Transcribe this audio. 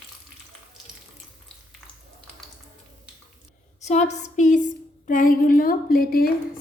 সব ফিশ ফ্রাইগুলো প্লেটে।